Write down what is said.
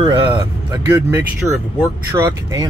A good mixture of work truck and